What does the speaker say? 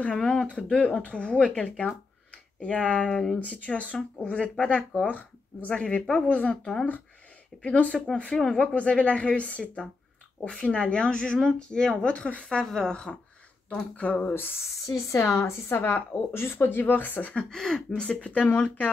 Vraiment entre vous et quelqu'un. Il y a une situation où vous n'êtes pas d'accord, vous n'arrivez pas à vous entendre. Et puis dans ce conflit, on voit que vous avez la réussite. Au final, il y a un jugement qui est en votre faveur. Donc, si ça va jusqu'au divorce, mais c'est plus tellement le cas.